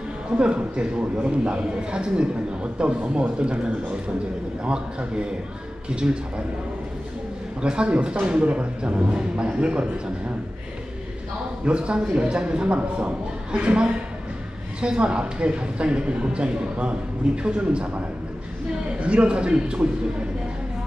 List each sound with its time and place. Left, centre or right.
0.4 s a man's voice: right
5.9 s a man's voice: right
7.6 s a man's voice: right
11.6 s a man's voice: right